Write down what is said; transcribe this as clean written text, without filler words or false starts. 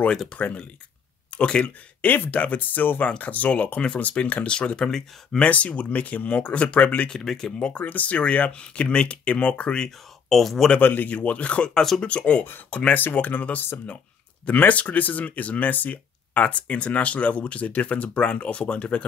The Premier League. Okay, if David Silva and Cazorla coming from Spain can destroy the Premier League, Messi would make a mockery of the Premier League. He'd make a mockery of the Serie A. He'd make a mockery of whatever league it was. Because and so people say, oh, could Messi work in another system? No. The Messi criticism is Messi at international level, which is a different brand of football and different.